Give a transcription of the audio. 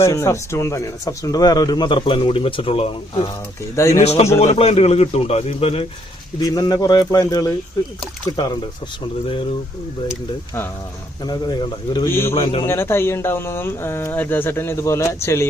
സബ്സ്റ്റോൺ തന്നെയാണ്. സബ്സ്റ്റോൺ വേറെ ഒരു മദർ പ്ലാന്റ് കൂടി വെച്ചിട്ടുള്ളതാണ്. ഇഷ്ടംപോലെ പ്ലാന്റുകൾ കിട്ടുന്നുണ്ട്. അതിൽ ഇതിൽ നിന്ന് തന്നെ കുറെ പ്ലാന്റുകൾ കിട്ടാറുണ്ട്. സബ്സ്റ്റോൺ ഇതേ ഒരു ഇതായിട്ടുണ്ട്. അങ്ങനെ കണ്ട ഇതൊരു വലിയൊരു പ്ലാന്റ് ആണ്. ഇങ്ങനെ തൈ ഉണ്ടാവുന്നതും ഹരിദാസേട്ടൻ ഇതുപോലെ ചെളി.